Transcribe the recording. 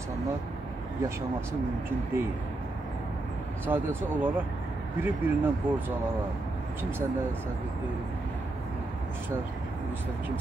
İnsanlar yaşaması mümkün deyil. Sadəcə olaraq biri-birindən borc alaraq, kimsə nəsə bir deyir, düşər, bilirsən, kimsə.